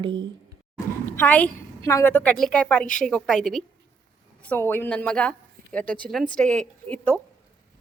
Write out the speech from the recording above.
Hi, ನಾವಿವತ್ತು ಕಡ್ಲಿಕಾಯಿ ಪರೀಕ್ಷೆಗೆ ಹೋಗ್ತಾ ಇದ್ದೀವಿ. ಸೊ ಇವ್ ನನ್ನ ಮಗ. ಇವತ್ತು ಚಿಲ್ಡ್ರನ್ಸ್ ಡೇ ಇತ್ತು.